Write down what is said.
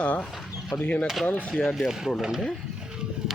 15 ఎకరాలు CRD approved అండి.